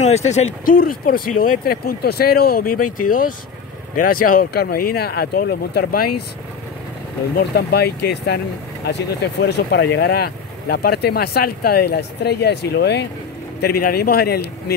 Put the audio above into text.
Este es el Tour por Siloé 3.0 2022. Gracias a Oscar Medina, a todos los mountain bikes, los mountain bikes que están haciendo este esfuerzo para llegar a la parte más alta de la estrella de Siloé. Terminaremos en el